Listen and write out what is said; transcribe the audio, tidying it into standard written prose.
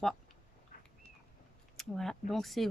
Voilà, donc c'est